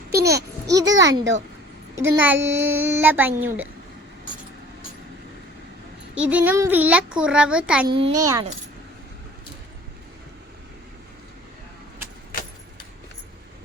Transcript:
പിന്നെ ഇത് കണ്ടോ, ഇത് നല്ല ഭംഗിയുണ്ട്. ഇതിനും വില കുറവ് തന്നെയാണ്.